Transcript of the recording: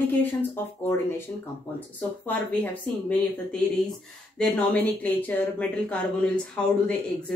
Applications of coordination compounds. So far we have seen many of the theories, their nomenclature, metal carbonyls, how do they exist.